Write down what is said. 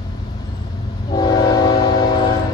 (no speech)